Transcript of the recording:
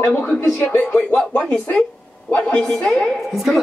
And we'll cook this. Wait, what he say? What he say? He's gonna.